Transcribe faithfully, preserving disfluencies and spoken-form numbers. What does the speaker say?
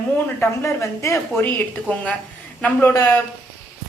மூணு டம்ளர் வந்து பொரி எடுத்துக்கோங்க. நம்மளோட.